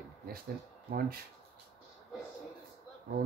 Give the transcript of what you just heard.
Ja sitten Munch.